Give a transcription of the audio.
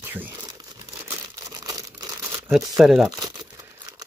Let's set it up.